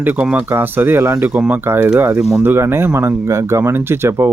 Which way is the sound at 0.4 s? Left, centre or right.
Right.